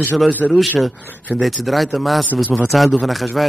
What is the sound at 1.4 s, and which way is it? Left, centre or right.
A man's voice, centre.